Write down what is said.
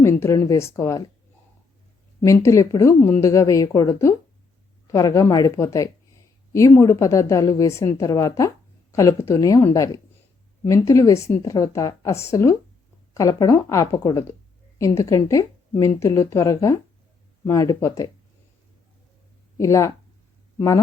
మెంతులను వేసుకోవాలి. మెంతులు ఎప్పుడు ముందుగా వేయకూడదు, త్వరగా మాడిపోతాయి. ఈ మూడు పదార్థాలు వేసిన తర్వాత కలుపుతూనే ఉండాలి. మెంతులు వేసిన తర్వాత అస్సలు కలపడం ఆపకూడదు, ఎందుకంటే మెంతులు త్వరగా మాడిపోతాయి. ఇలా మనం.